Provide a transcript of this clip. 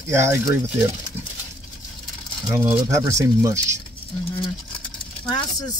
Yeah, I agree with you. I don't know. The peppers seem mush. Last is